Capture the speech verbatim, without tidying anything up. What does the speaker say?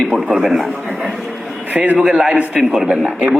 Report করবেন না, ফেসবুকে লাইভ স্ট্রিম করবেন না। এই।